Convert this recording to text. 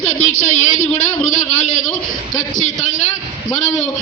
దీక్ష ఏది కూడా వృధా కాలేదు. ఖచ్చితంగా మనము.